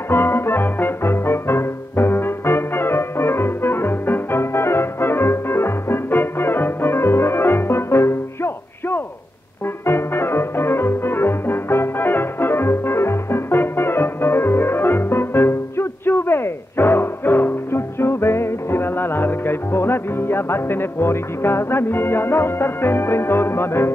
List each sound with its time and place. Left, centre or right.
0.1 s music: left